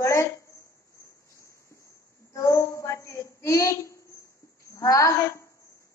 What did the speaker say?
गुणित 2/3 भाग।